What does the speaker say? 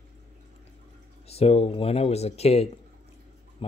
So when I was a kid, my